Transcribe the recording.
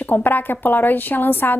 De comprar que a Polaroid tinha lançado